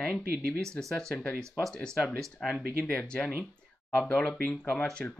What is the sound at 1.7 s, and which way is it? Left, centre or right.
Speech, centre.